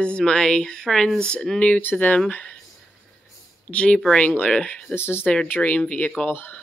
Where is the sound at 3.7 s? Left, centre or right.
Left.